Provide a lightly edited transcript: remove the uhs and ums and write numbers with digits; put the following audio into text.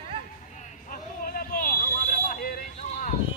Arthur, olha a bola. Não abre a barreira, hein? Não abre.